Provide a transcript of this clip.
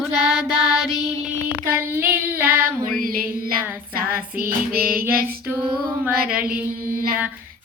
ದಾರಿಲಿ ಕಲ್ಲಿಲ್ಲ ಮುಳ್ಳಿಲ್ಲ, ಸಾಸಿವೆಯಷ್ಟು ಮರಳಿಲ್ಲ.